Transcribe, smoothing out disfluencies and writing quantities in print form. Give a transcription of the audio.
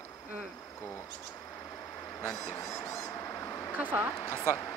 うん。こうなんていうの、傘？傘。